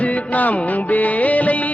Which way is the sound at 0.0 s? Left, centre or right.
Left.